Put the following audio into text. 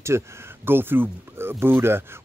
To go through Buddha.